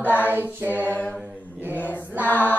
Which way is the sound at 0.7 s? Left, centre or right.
Left.